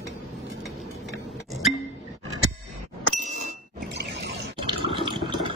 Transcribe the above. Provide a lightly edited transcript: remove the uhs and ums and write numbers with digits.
(no speech)